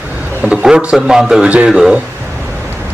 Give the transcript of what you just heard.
ಒಂದು ಗೋಟ್ ಸಿನಿಮಾ ಅಂತ ವಿಜಯ್ದು.